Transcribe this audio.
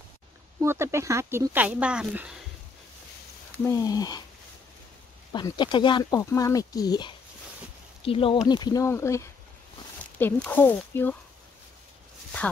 มัวแต่ไปหากินไกลบ้าน แม่ ปั่นจักรยานออกมาไม่กี่กิโลนี่พี่น้องเอ้ย เต็มโคกอยู่